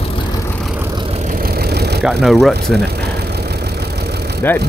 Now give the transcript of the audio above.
Got no ruts in it. That